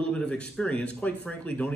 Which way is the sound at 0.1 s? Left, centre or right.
Centre.